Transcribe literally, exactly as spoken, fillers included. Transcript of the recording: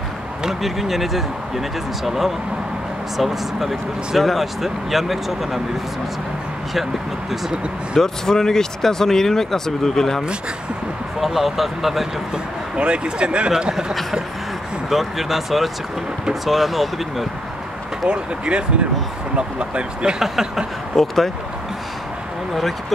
Bunu bir gün yeneceğiz, yeneceğiz inşallah ama sabırsızlıkla bekliyoruz. Güzel maçtı. Yenmek çok önemliydi bizim için. Yendik, mutluyuz. dört sıfır önü geçtikten sonra yenilmek nasıl bir duygu İlhami? Vallahi o takımda ben yoktum. Oraya keseceksin değil mi? Ben dört birden sonra çıktım. Sonra ne oldu bilmiyorum. Orada girer söylerim. Fırın Abdullah'taymış diye. Oktay? Vallahi rakip de